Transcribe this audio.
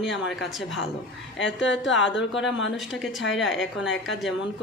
আমার কাছে ভালো। এত এত আদর করা মানুষটাকে ছাইরা এখন একা যেমন।